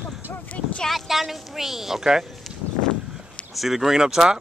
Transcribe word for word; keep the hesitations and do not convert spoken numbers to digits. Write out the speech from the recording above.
A perfect shot down the green. Okay. See the green up top?